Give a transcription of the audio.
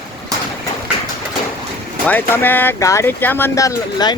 ભાઈ, તમે ગાડી કેમ અંદર લઈને?